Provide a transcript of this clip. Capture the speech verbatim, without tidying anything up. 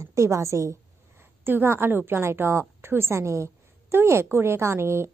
သေပါစေ။သူကအဲ့လိုပြောလိုက်တော့ထူဆန်းနေသူ့ရဲ့ကိုယ်ထဲကနေ။